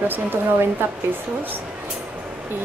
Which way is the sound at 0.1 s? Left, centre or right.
Right.